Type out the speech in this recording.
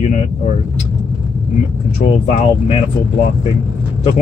Unit or control valve manifold block thing. Took